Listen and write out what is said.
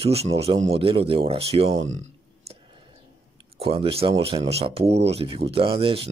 Jesús nos da un modelo de oración. Cuando estamos en los apuros, dificultades,